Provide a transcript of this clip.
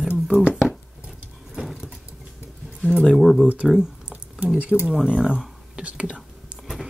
They're both, well, they were both through. If I can just get one in, I'll just get a.